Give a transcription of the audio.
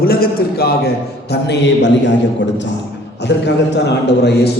உலகத்திற்காக தன்னையே பலியாக கொடுத்தார். அதற்காகத்தான் ஆண்டவராய் இயேசு.